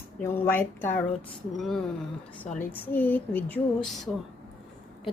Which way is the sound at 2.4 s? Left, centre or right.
Left.